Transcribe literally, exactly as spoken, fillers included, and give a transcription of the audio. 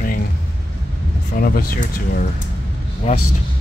Train in front of us here to our west.